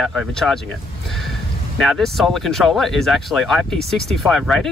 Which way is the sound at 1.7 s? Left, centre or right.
Centre.